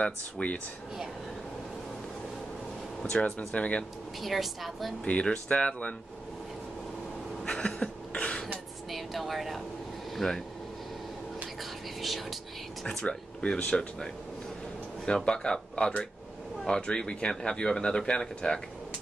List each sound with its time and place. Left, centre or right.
0.0 s speech: left
3.1 s speech: left
4.2 s a woman's voice: centre
5.0 s speech: left
7.4 s a sound: centre
8.9 s a sound: centre
10.1 s speech: centre
12.0 s a woman's voice: centre
12.8 s speech: left
15.0 s speech: centre